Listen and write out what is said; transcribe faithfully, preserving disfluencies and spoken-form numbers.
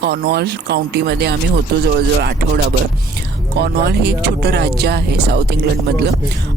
Cornwall काउंटीमध्ये आम्ही होतो जवळजवळ आठवडाभर. कॉर्नवॉल हे एक छोटं राज्य आहे साऊथ इंग्लंडमधलं.